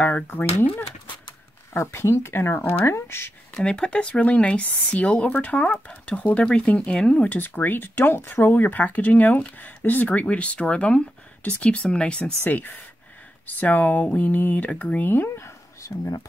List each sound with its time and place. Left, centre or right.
0.0 s speech: left
1.7 s speech: left
3.5 s speech: centre
7.2 s speech: left
15.3 s a sound: left